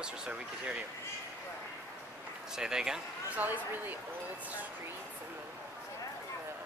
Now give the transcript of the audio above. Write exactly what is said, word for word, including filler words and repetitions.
So we could hear you. Say that again? There's all these really old streets and the, the